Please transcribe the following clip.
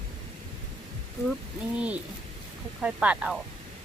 ปึ๊บนี่ ค่อยๆปาดเอา